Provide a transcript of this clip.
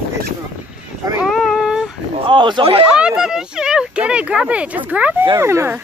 I mean, Oh. Oh, it's on my shoe. Oh, it's on his shoe. Get it, grab it. Just grab it.